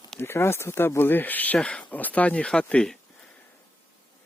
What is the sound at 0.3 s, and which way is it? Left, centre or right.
Speech, left.